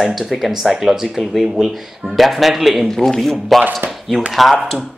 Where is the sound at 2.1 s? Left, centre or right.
Centre.